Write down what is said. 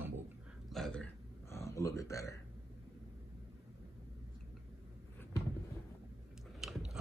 Tumbled leather a little bit better.